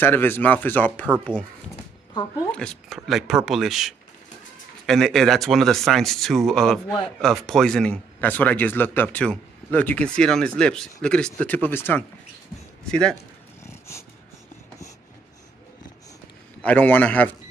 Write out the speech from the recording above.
Side of his mouth is all purple. Purple? It's like purplish. And that's one of the signs too of Of what? Of poisoning. That's what I just looked up too. Look, you can see it on his lips. Look at the tip of his tongue. See that? I don't want to have